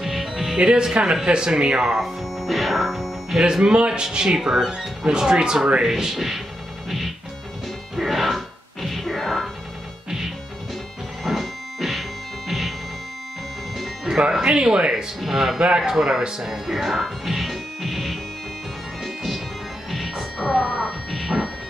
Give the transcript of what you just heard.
It is kind of pissing me off. It is much cheaper than Streets of Rage. But anyways, back to what I was saying.